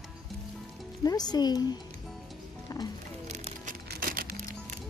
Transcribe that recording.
Lucy.